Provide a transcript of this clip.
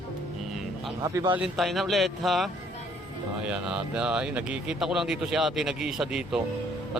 Happy Valentine na ulit, ha? Ayan, ay, nagkikita ko lang dito si ate, nag-iisa dito. At